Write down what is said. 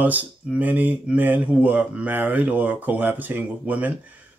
Many men who are married or cohabitating with women.